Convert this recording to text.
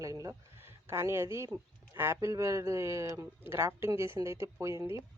లైన్లో. కానీ అది Apple bear grafting చేసింది అయితే పోయింది.